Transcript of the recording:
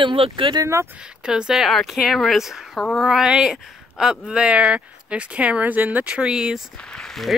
Didn't look good enough because there are cameras right up there. There's cameras in the trees.